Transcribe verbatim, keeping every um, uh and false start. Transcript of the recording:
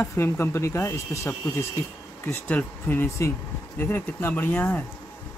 Fame company का है। इस पर सब कुछ इसकी क्रिस्टल फिनिशिंग देख रहे हैं कितना बढ़िया है।